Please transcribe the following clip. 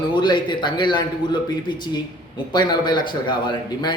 ఊర్లో అయితే తంగడి లాంటి ఊర్లో పిలిపించి 30-40 లక్షలు కావాలని డిమాండ్.